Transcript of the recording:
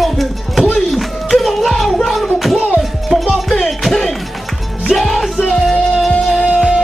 Please give a loud round of applause for my man King Jazzy!